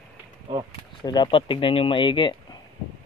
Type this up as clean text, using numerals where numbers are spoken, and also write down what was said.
Oh. So dapat tignan nyo maigi.